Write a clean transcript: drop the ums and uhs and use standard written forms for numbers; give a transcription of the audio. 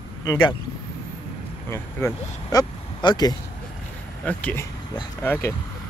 Enggak. Nah, turun. Up. Okey. Okey. Nah, okey.